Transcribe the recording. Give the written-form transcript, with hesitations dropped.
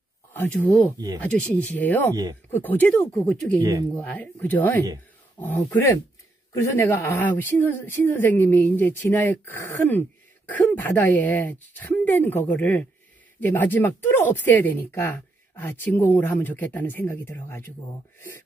아주, 예. 아주 신시예요. 예. 그 거제도 그쪽에 있는 거, 그죠? 예. 그래. 그래서 내가, 신 선생님이 이제 진화의 큰 바다에 참된 그거를 이제 마지막 뚫어 없애야 되니까, 아, 진공으로 하면 좋겠다는 생각이 들어가지고.